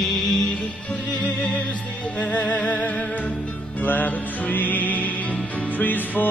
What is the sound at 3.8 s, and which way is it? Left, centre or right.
Music, left.